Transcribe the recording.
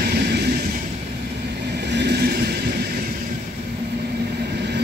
(no speech)